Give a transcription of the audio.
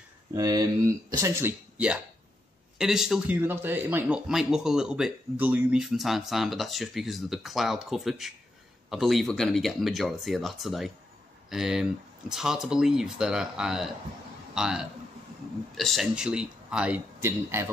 Essentially, yeah, it is still humid out there. It might look a little bit gloomy from time to time, but that's just because of the cloud coverage. I believe we're going to be getting majority of that today. It's hard to believe that I essentially didn't ever